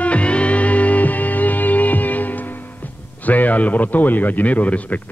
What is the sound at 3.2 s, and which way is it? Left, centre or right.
A man's voice, left.